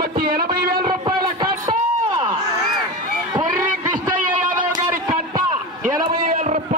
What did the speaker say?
80,000 రూపాయల కట్ట. కొర్రి కృష్ణయ్య యాదవ్ గారి కట్ట 80,000 రూపాయలు.